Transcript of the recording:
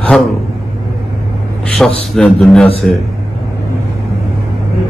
हर शख्स ने दुनिया से।